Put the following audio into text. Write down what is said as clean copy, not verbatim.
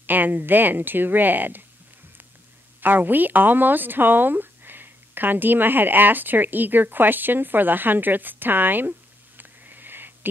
And then to red. Are we almost home? Kandima had asked her eager question for the 100th time. Do